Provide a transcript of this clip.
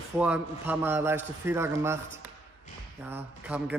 Vorhand ein paar Mal leichte Fehler gemacht. Ja, kam